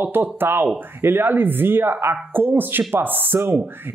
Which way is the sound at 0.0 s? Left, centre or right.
Right.